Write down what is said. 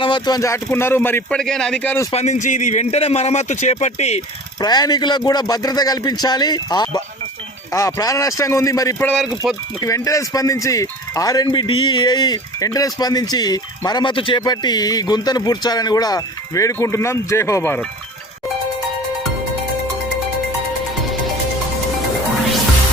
మానవత్వం చాటుకున్నారు. మరి ఇప్పటికైనా అధికారులు స్పందించి ఇది వెంటనే మరమ్మతు చేపట్టి ప్రయాణికులకు కూడా భద్రత కల్పించాలి. ప్రాణ నష్టంగా ఉంది. మరి ఇప్పటి వరకు వెంటనే స్పందించి R&B DEAE వెంటనే స్పందించి మరమ్మతు చేపట్టి ఈ గుంతను పూడ్చాలని కూడా వేడుకుంటున్నాం. జై హో భారత్.